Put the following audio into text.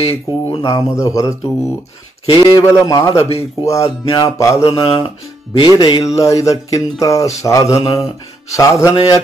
ಬೇಕು ನಾಮದ ಹೊರತು. ಕೇವಲ ಮಾಡಬೇಕು ಆಜ್ಞಾ ಪಾಲನ, ಬೇರೆ ಇಲ್ಲ ಇದಕ್ಕಿಂತ ಸಾಧನ. ಸಾಧನೆಯ.